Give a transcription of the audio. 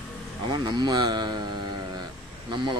அவன் நம்மளை.